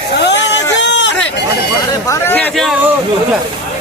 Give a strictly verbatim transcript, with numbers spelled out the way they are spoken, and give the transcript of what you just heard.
छह हजार।